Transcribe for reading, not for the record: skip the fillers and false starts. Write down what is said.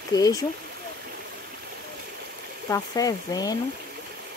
Queijo. Tá fervendo.